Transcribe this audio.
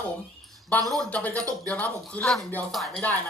ผม บางรุ่นจะเป็นกระตุกเดียวนะผมคือเล่นอย่างเดียวสายไม่ได้นะ